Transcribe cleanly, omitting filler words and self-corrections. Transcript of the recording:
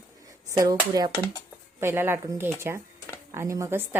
सर्व पुऱ्या आपण पहिला लाटून घ्यायच्या आणि मगच.